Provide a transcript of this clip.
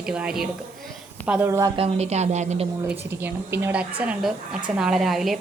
വാരിയെടുക്കും. അപ്പോൾ അത് ഒഴിവാക്കാൻ വേണ്ടിയിട്ട് ആ ബാഗിന്റെ മുകളിൽ വെച്ചിരിക്കുകയാണ്. പിന്നെ ഇവിടെ അച്ഛനുണ്ട്. അച്ഛൻ നാളെ രാവിലെ.